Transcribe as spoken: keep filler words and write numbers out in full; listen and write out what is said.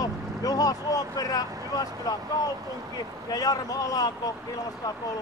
Juha Suonperä, Jyväskylän kaupunki ja Jarmo Alanko, Ilmasotakoulun.